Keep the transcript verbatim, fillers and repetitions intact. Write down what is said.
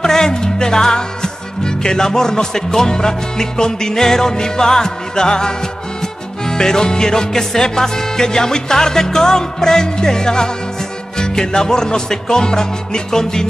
Comprenderás que el amor no se compra ni con dinero ni vanidad. Pero quiero que sepas que ya muy tarde comprenderás que el amor no se compra ni con dinero.